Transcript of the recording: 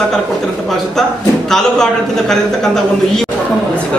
ಸಹಕಾರ ಕೊಡ್ತೀರಂತ ಭಾವಿಸುತ್ತಾ ತಾಲೂಕು ಆಡಳಿತದಿಂದ ಕರೆದಿರ್ತಕ್ಕಂಥ ಒಂದು ಈ.